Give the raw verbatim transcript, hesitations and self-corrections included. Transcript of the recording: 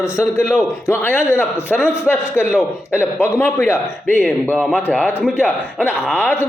દર્શન કરી લઉં, હું અહીંયા જ એના શરણ સ્પર્શ કરી લઉં. એટલે પગમાં પીડ્યા, બે માથે હાથ મૂક્યા અને હાથ.